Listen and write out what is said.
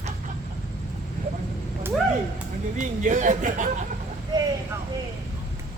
มันจะวิ่งเยอะ